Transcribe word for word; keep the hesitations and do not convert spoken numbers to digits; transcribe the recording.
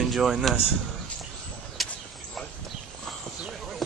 Enjoying this.